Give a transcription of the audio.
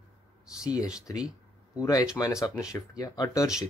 CH3, पूरा H- आपने shift किया, अ टर्शरी।